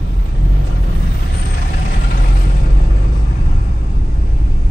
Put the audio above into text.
(no speech)